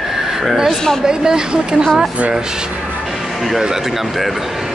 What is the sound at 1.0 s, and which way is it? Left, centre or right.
Speech, centre.